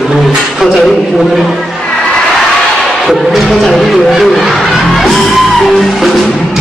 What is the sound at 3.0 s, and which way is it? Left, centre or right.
Speech, centre.